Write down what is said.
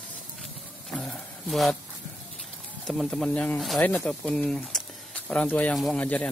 Buat teman-teman yang lain ataupun orang tua yang mau ngajarin.